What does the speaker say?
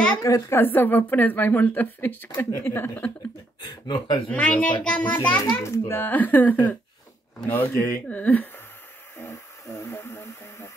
Eu cred că să vă puneți mai multă frișcă în ea. Nu ajunge Mai asta cu negăm o puțină e dată? Destulă. Da. Ok.